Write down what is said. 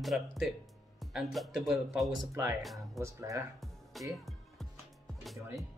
Uninterruptible power supply. Power supply lah. Okey. Kita tengok ni.